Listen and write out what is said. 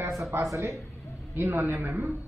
ಪಾಸಲ್ಲಿ in 1 mm.